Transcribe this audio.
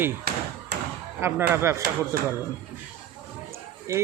আপনারা ব্যবসা করতে পারবেন। এই।